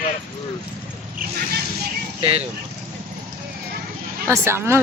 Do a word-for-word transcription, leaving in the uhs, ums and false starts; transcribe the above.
சரிங்கம்மா. செம்ம.